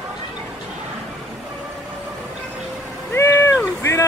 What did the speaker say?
Zero.